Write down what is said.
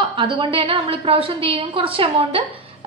അതുകൊണ്ട് തന്നെ നമ്മൾ ഇപ്രാവശ്യം എന്ത് ചെയ്യും, കുറച്ച് എമൗണ്ട്.